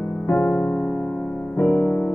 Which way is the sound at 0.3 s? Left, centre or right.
Left.